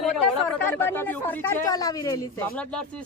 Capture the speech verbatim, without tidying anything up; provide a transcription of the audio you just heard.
પોતે સરકાર બનીને સરકાર ચલાવી રહેલી છે. મામલતદાર શ્રી.